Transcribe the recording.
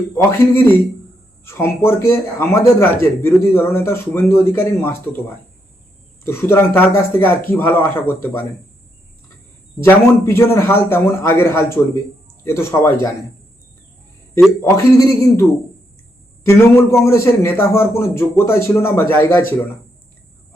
অখিলগিরি সম্পর্কে আমাদের রাজ্যের বিরোধী দলনেতা শুভেন্দু অধিকারীর মাসতুতো ভাই, তো সুতরাং তার কাছ থেকে আর কি ভালো আশা করতে পারেন? যেমন পিছনের হাল তেমন আগের হাল চলবে, এ তো সবাই জানে। এই অখিলগিরি কিন্তু তৃণমূল কংগ্রেসের নেতা হওয়ার কোনো যোগ্যতাই ছিল না বা জায়গায় ছিল না।